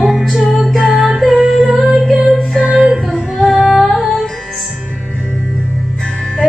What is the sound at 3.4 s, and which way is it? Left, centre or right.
Music, centre.